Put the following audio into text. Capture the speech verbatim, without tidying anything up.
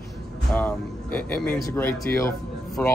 Um, it, it means a great deal for all.